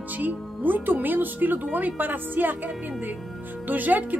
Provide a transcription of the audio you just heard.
Ti, muito menos filho do homem para se arrepender. Do jeito que